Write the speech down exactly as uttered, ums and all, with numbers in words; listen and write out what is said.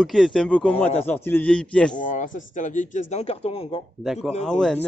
Ok, c'est un peu comme moi, t'as sorti les vieilles pièces. Voilà, ça c'était la vieille pièce dans le carton encore. D'accord. Ah ouais,